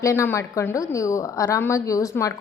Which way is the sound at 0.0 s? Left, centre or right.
Centre.